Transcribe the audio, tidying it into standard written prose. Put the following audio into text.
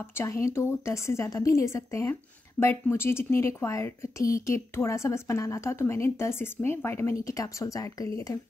आप चाहें तो 10 से ज़्यादा भी ले सकते हैं, बट मुझे जितनी रिक्वायर्ड थी कि थोड़ा सा बस बनाना था तो मैंने 10 इसमें विटामिन ई के कैप्सूल्स ऐड कर लिए थे।